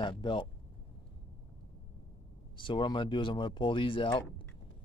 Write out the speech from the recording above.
That belt. So what I'm going to do is I'm going to pull these out.